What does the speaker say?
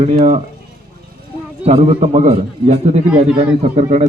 आदरणीय चारुदत्त मगर यांचं देखील या ठिकाणी सत्कार करण्यात.